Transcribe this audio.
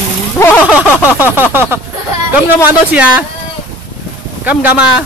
哇！敢唔敢玩多次啊？敢唔敢啊？